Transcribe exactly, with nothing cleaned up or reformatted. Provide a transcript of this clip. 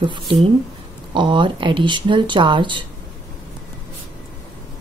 Fifteen और additional charge.